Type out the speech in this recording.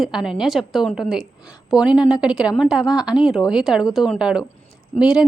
అనన్య చెప్తూ ఉంటుంది. పోనీ నన్ను అక్కడికి రమ్మంటావా అని రోహిత్ అడుగుతూ ఉంటాడు. మీరెందుకు?